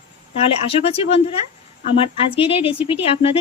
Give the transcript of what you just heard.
তাহলে আশা করছি বন্ধুরা আমার আজকের এই রেসিপিটি আপনাদের।